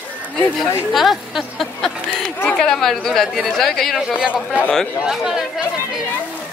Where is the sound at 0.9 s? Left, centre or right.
Centre.